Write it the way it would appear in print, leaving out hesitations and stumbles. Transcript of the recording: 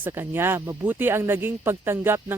Sa kanya. Mabuti ang naging pagtanggap ng